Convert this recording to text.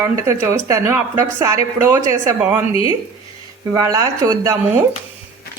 ఉంటుందో చూస్తాను. అప్పుడు ఒకసారి ఎప్పుడో చేసా, బాగుంది. ఇవాళ చూద్దాము.